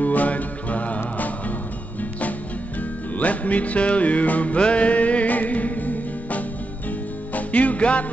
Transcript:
White clouds. Let me tell you, babe, you got.